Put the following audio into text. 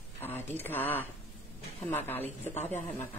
ဒီခါဟမ်ဘာဂါလေးစသားပြဟမ်ဘာဂါ။